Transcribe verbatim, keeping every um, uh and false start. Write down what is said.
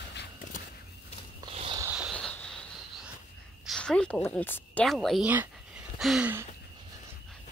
Trampoline's deli.